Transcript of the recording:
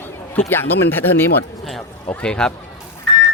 ทุกอย่างต้องเป็น pattern นี้หมด ใช่ครับ โอเคครับ